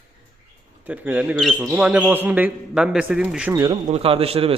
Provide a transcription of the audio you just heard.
Tepkimelerini görüyorsunuz. Bunu anne babasının ben beslediğini düşünmüyorum. Bunu kardeşleri besliyor.